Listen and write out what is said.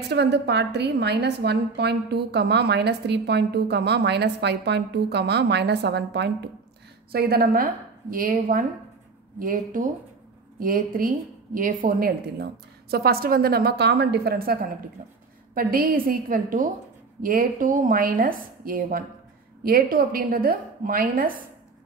Next வந்து part 3, -1.2 comma -3.2 comma -5.2 comma -7.2. So இதை நம்ம A1, A2, A3, A4ன்னு எழுதிடலாம். ஸோ ஃபஸ்ட்டு வந்து நம்ம காமன் டிஃபரன்ஸாக கண்டுபிடிக்கணும். இப்போ D is equal to A2 minus A1. A2 அப்படின்றது மைனஸ்